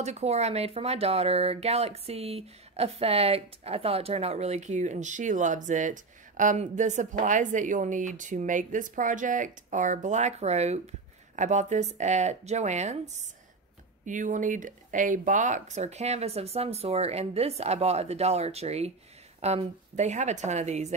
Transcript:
Decor I made for my daughter, galaxy effect. I thought it turned out really cute and she loves it. The supplies that you'll need to make this project are black rope. I bought this at Joann's. You will need a box or canvas of some sort, and this I bought at the Dollar Tree. They have a ton of these.